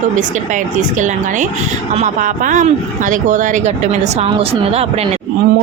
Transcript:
Biscuit packet తీసుకెళ్ళాం. కానీ మా పాప అది గోదావరి గట్టు మీద సాంగ్ వస్తుంది కదా, అప్పుడే.